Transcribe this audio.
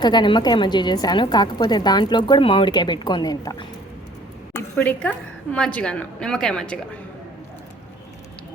చక్కగా నిమ్మకాయ మజ్జిగ చేశాను. కాకపోతే దాంట్లో కూడా మామిడికాయ పెట్టుకొని తింటా. ఇప్పుడిక మజ్జిగ అన్నం, నిమ్మకాయ మజ్జిగ.